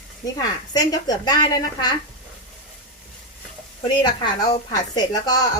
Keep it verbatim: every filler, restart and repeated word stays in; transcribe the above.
นี่ค่ะ เส้นก็เกือบได้แล้วนะคะ พอดีละค่ะ เราผัดเสร็จแล้วก็เอา